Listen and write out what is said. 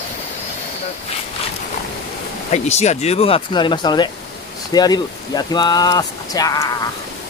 はい、石が十分熱くなりましたので、スペアリブ焼きます。あちゃー。